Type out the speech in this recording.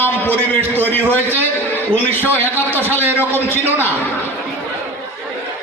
পরিবেশ তৈরি হয়েছে। 1971 সালে এরকম ছিল না।